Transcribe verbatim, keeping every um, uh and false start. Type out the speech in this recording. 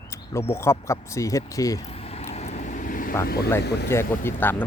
โรบอคอปครับ ซี เอช เค ฝากกดไลค์กดแชร์กดติดตามนะ